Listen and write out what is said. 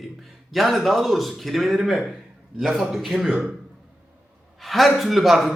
Yani daha doğrusu kelimelerimi lafa dökemiyorum. Her türlü parfüm.